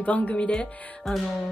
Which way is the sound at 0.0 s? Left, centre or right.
Left.